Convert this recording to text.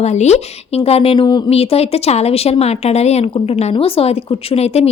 ఇంకా నేను మీతో అయితే చాలా విషయాలు మాట్లాడాలి అనుకుంటున్నాను. సో అది కూర్చుని అయితే.